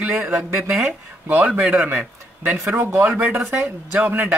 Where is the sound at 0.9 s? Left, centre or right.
Right.